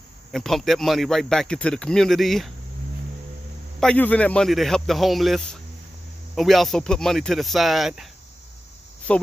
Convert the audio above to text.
And pump that money right back into the community by using that money to help the homeless. And we also put money to the side so